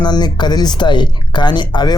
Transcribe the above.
మనల్ని కదిలిస్తాయి. కానీ అవే.